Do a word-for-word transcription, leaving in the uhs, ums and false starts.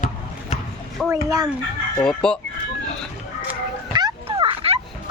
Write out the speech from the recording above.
Ulam. Opo.